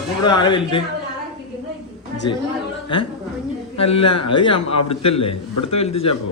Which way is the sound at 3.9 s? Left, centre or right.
Centre.